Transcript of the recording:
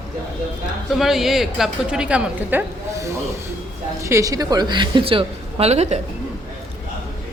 তোমার ইয়ে ক্লাব কচুরি কেমন খেতে? শেষই তো করে ফেলেছো। ভালো খেতে?